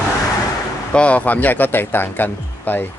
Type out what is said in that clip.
ก็ความยากก็แตกต่างกันไป